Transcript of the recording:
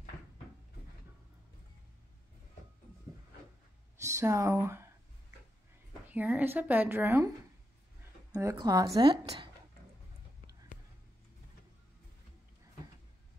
So here is a bedroom with a closet.